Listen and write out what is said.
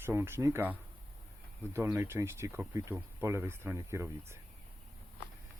Przełącznika w dolnej części kokpitu po lewej stronie kierownicy.